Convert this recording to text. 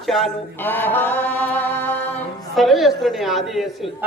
చాను సర్వేశ్వరుని ఆది చేసి.